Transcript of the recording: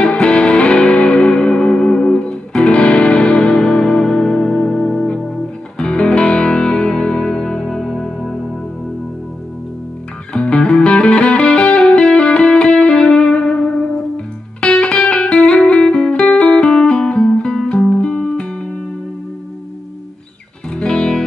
(no speech)